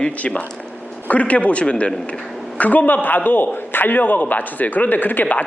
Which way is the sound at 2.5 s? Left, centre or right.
Left.